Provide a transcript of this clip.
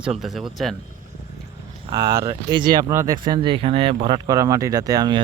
চলতেছে, বুঝছেন। আর এই যে আপনারা দেখছেন যে এখানে ভরাট করা মাটিটাতে আমি